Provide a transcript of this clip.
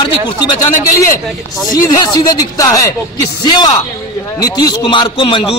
जी कुर्सी बचाने के लिए सीधे सीधे दिखता है कि सेवा नीतीश कुमार को मंजूर।